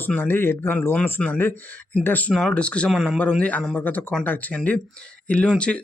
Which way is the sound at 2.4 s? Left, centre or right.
Centre.